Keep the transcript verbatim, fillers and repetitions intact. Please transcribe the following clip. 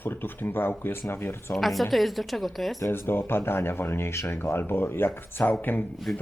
Tu w tym wałku jest nawiercony. nie? A co to jest? Do czego to jest? To jest do opadania wolniejszego, albo jak całkiem.